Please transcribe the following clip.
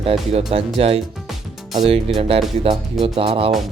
2025 അത് കഴിഞ്ഞിട്ട് 2026 ആവാൻ.